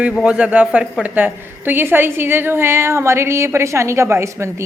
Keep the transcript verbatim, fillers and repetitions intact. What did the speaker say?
भी बहुत ज़्यादा फ़र्क पड़ता है। तो ये सारी चीज़ें जो हैं, हमारे लिए परेशानी का बायस बनती।